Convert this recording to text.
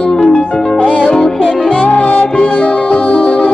É o remédio.